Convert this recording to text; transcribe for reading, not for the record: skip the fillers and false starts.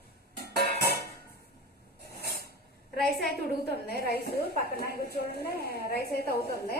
Rice అయితే ఉడుకుతుంది. Rice పక్కన చూడండి, రైస్ అయితే అవుతుంది.